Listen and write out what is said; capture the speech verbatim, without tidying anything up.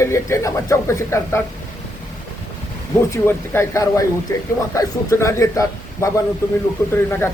येते ना, मग चौकशी करतात, दोषीवरती काय कारवाई होते किंवा काय सूचना देतात, बाबांनो तुम्ही लुटूतरी नका.